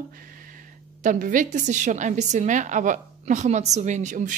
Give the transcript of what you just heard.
Dann bewegt es sich schon ein bisschen mehr, aber noch immer zu wenig, um